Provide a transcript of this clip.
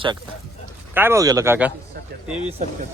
शकता. काय भाव गेला काका? 23.